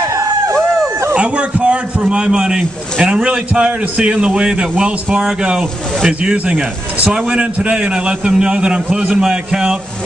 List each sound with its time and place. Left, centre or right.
1.1 s a man's voice: right
6.3 s speech: right
7.2 s a man's voice: right